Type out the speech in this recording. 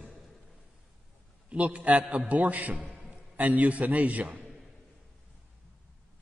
Look at abortion and euthanasia.